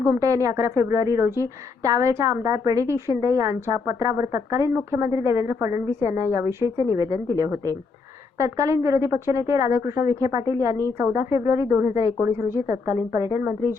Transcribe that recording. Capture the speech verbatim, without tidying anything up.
गुमटे यांनी अकरा फेब्रुवारी रोजी त्यावेळच्या आमदार प्रणिती शिंदे यांच्या पत्रावर तत्कालीन मुख्यमंत्री देवेंद्र फडणवीस यांना याविषयीचे निवेदन दिले होते. तत्कालीन विरोधी पक्षनेते राधाकृष्ण विखे पाटील यांनी चौदा फेब्रुवारी दोन हजार एकोणीस रोजी तत्कालीन पर्यटन मंत्री.